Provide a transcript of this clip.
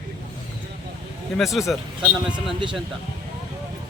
ನಿಮ್ಮ ಹೆಸರು sir? Sir, ನಮ್ಮ ಹೆಸರು ನಂದೀಶ್ ಅಂತ.